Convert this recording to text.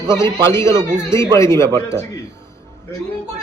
তাড়াতাড়ি পালিয়ে গেল, বুঝতেই পারিনি ব্যাপারটা।